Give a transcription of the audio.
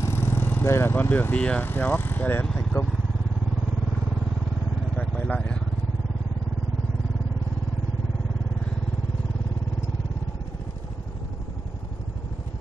Đây là con đường đi Keo Hoắc, Ke Đén Thành Công. Ta quay lại.